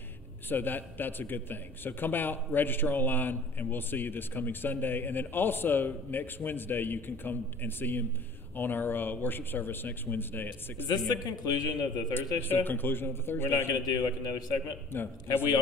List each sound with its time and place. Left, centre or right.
0.5 s a man's voice: left
10.9 s a man's voice: left
12.1 s a man's voice: left
13.8 s a man's voice: left
14.9 s a man's voice: left